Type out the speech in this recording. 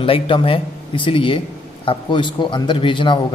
Like term है, इसलिए आपको इसको अंदर भेजना होगा।